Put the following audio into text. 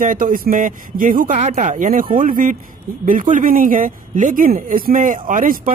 जाए तो इसमें गेहूं का आटा यानी होल व्हीट बिल्कुल भी नहीं है, लेकिन इसमें ऑरेंज।